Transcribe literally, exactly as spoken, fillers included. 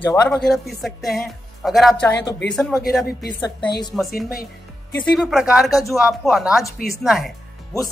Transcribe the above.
ज्वार वगैरह पीस सकते हैं। अगर आप चाहें तो बेसन वगैरह भी पीस सकते हैं। इस मशीन में किसी भी प्रकार का जो आपको अनाज पीसना है वो।